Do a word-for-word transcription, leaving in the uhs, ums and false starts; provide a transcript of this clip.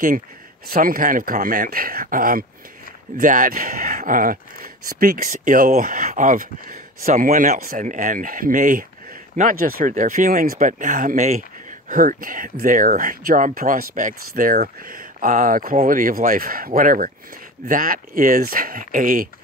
Some kind of comment um, that uh, speaks ill of someone else and, and may not just hurt their feelings, but uh, may hurt their job prospects, their uh, quality of life, whatever. That is a